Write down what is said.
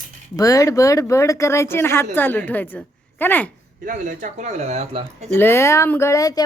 बड बड बड करायची आणि हात चालू ठेवायचं का नाही? हे लागलं, चाकू लागला काय आतला? लय आमगळ आहे त्या.